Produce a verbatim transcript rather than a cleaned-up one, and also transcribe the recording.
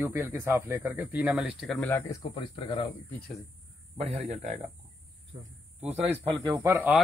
U P L की साफ लेकर के तीन M L sticker मिला के इसके ऊपर स्प्रे कराओ पीछे से, बढ़िया रिजल्ट आएगा आपको। दूसरा, इस फल के ऊपर आठ।